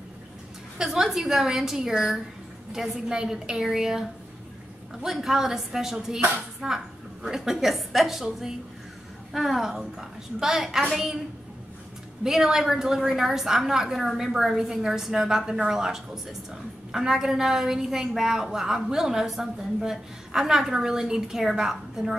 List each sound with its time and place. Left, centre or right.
0.7 s a woman's voice: centre
12.2 s a woman's voice: centre